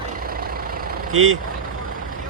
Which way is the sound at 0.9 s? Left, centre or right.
Right.